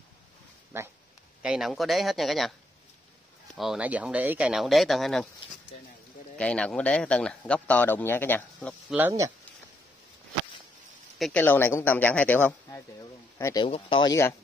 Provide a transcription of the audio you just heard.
Đây, cây nào cũng có đế hết nha cả nhà. Ồ, nãy giờ không để ý cây nào cũng đế tân hả anh Hưng? Cây nào cũng có đế hết tân nè, gốc to đùng nha cả nhà, nó lớn nha. Cái lô này cũng tầm dạng 2 triệu không? 2 triệu luôn. 2 triệu gốc to dữ à.